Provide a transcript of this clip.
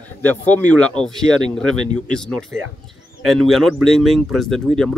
The formula of sharing revenue is not fair. And we are not blaming President William.